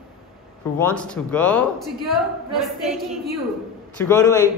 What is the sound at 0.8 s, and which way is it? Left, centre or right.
Speech, centre.